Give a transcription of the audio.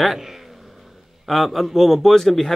That. Well, my boy's going to be happy.